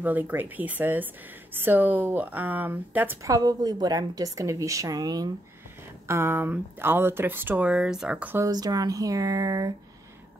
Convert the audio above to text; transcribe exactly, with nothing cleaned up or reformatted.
Really great pieces. So um, that's probably what I'm just gonna be sharing. Um, all the thrift stores are closed around here.